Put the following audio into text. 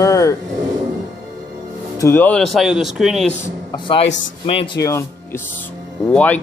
To the other side of the screen is, as I mentioned, is white.